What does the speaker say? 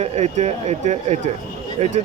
এইটা এইটা এইটা এইটা।